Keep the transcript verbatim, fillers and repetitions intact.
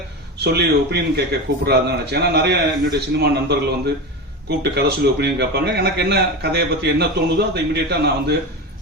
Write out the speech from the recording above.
சொல்லி ஒப்பீனியன் கேட்க கூப்பிடுறாருன்னு நினைச்சேன். ஏன்னா நிறைய என்னுடைய சினிமா நண்பர்கள் வந்து கூப்பிட்டு கதை சொல்லி ஒப்பீனியன் கேட்பாங்க. எனக்கு என்ன கதையை பற்றி என்ன தோணுதோ அதை இமீடியட்டாக நான் வந்து.